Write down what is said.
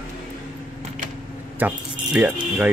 Chập điện gây.